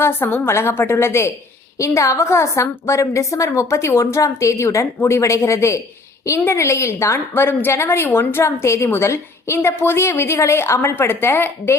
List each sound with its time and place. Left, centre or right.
0.0 s a woman's voice: left